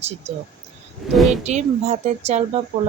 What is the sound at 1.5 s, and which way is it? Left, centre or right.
Speech, right.